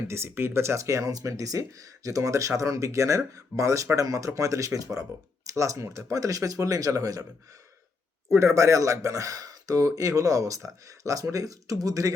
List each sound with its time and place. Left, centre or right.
0.1 s speech: right
8.3 s speech: right